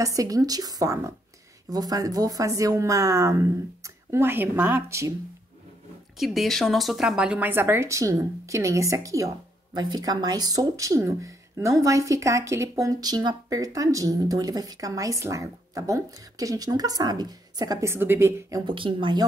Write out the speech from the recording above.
Da seguinte forma, eu vou fazer um arremate que deixa o nosso trabalho mais abertinho, que nem esse aqui, ó. Vai ficar mais soltinho, não vai ficar aquele pontinho apertadinho, então ele vai ficar mais largo, tá bom? Porque a gente nunca sabe se a cabeça do bebê é um pouquinho maior.